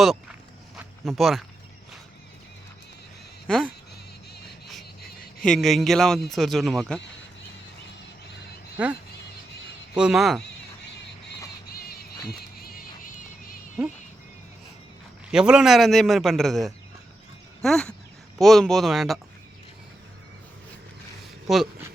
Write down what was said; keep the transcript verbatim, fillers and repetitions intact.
போதும், நான் போகிறேன். ஆ, எங்கே இங்கெல்லாம் வந்து சொரிச்சு விடணுமாக்கா? ஆ, போதுமா? ம். எவ்வளோ நேரம் இதே மாதிரி பண்ணுறது? ஆ, போதும் போதும், வேண்டாம், போதும்.